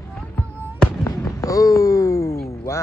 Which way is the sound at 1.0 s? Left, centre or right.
Left.